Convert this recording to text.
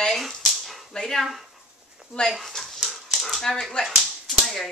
Lay. Lay down. Lay. Maverick, lay. Ay, ay.